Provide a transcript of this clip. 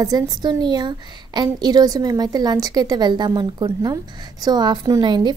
Cousins Duniya. And ఈరోజు మేమైతే లంచ్కి అయితే వెళ్దాం అనుకుంటున్నాం. సో ఆఫ్టర్నూన్ అయింది.